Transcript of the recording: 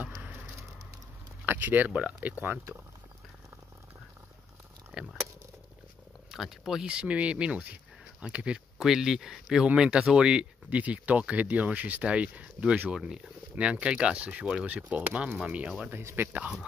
A Ciderbola e quanto? Ma anzi, pochissimi minuti, anche per quelli, per i commentatori di TikTok che dicono ci stai 2 giorni, neanche al gas ci vuole così poco. Mamma mia, guarda che spettacolo.